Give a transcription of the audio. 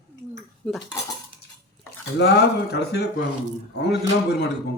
இந்தா. எல்லாரும் கடைசியில் அவங்களுக்கெல்லாம் போயிட மாட்டேங்குது.